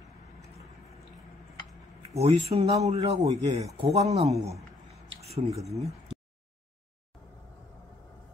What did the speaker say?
오이순나물이라고 이게 고광나무 순이거든요.